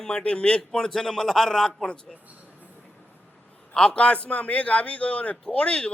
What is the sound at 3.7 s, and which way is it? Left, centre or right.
A man's voice, centre.